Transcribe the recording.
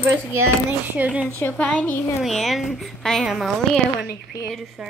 Children, Pai, Julian. I am Aaliyah, when the creator.